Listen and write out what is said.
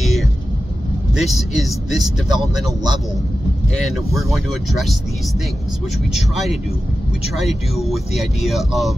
This is this developmental level, and we're going to address these things, which we try to do. We try to do with the idea of